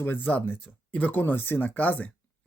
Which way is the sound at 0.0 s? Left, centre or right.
Left.